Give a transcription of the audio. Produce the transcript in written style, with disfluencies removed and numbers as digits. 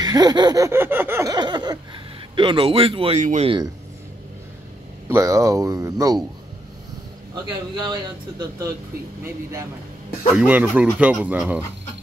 You don't know which one you wearing. You're like, I don't even know. Okay, we got to wait until the third creek. Maybe that might. Oh, you wearing the Fruity Pebbles now, huh?